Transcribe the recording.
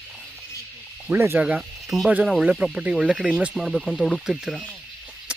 ಒಳ್ಳೆ ಜಾಗ. ತುಂಬ ಜನ ಒಳ್ಳೆ ಪ್ರಾಪರ್ಟಿ, ಒಳ್ಳೆ ಕಡೆ ಇನ್ವೆಸ್ಟ್ ಮಾಡಬೇಕು ಅಂತ ಹುಡುಕ್ತಿರ್ತೀರ.